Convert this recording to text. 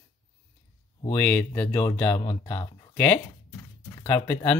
with the door jamb on top. Okay, carpet.